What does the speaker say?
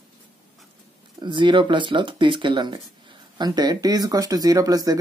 0 ప్లస్లో తీసుకెళ్ళండి. అంటే t is equals to 0 plus దగ్గర.